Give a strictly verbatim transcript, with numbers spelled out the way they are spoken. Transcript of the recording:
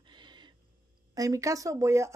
En mi caso voy a